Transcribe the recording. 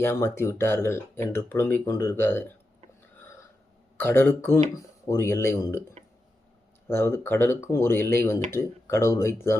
ஏமாற்றி விட்டார்கள் என்று புலம்பிக் கொண்டிருக்காது. கடலுக்கும் ஒரு எல்லை உண்டு. அதாவது கடலுக்கும் ஒரு எல்லை வந்துட்டு கடவுள் வைத்து தான்.